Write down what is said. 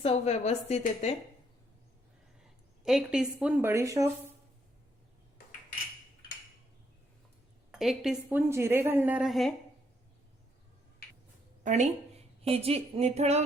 चव व्यवस्थित येते. 1 टीस्पून बडीशोप, 1 टीस्पून जिरे घालणार आहे आणि ही जी निथळवली.